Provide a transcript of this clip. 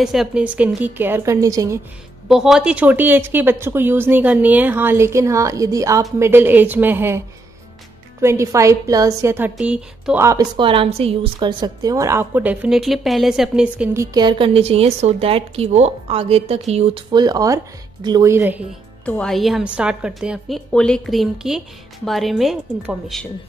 से अपनी स्किन की केयर करनी चाहिए। बहुत ही छोटी एज के बच्चों को यूज़ नहीं करनी है, हाँ, लेकिन हाँ यदि आप मिडिल एज में हैं 25 प्लस या 30 तो आप इसको आराम से यूज़ कर सकते हो। और आपको डेफिनेटली पहले से अपनी स्किन की केयर करनी चाहिए सो that कि वो आगे तक यूथफुल और ग्लोई रहे। तो आइए हम स्टार्ट करते हैं अपनी ओले क्रीम के बारे में इंफॉर्मेशन।